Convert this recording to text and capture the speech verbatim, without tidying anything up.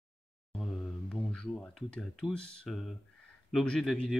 Euh, bonjour à toutes et à tous. Euh, l'objet de la vidéo.